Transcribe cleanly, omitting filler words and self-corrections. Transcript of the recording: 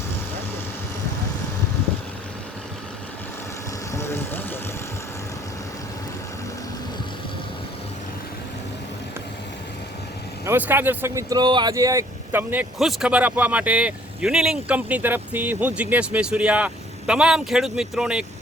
નમસ્કાર દર્શક મિત્રો, આજે એક તમને ખુશ ખબર આપવા માટે યુનિલિંક કંપની તરફથી હું જિજ્ઞેશ મૈસુરિયા તમામ ખેડૂત મિત્રોને એક